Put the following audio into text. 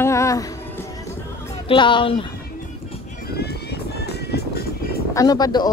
Mga clown. Ano ba doon?